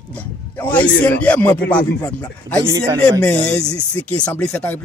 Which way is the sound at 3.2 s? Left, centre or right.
Centre.